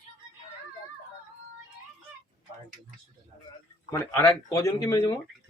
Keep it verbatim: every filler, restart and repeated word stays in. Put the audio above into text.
মানে আর এক কজনকে মেরেছে মোট?